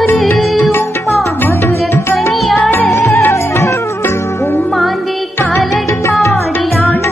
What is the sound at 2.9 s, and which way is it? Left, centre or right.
Music, left.